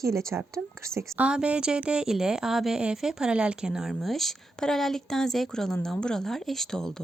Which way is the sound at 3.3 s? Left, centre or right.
Right.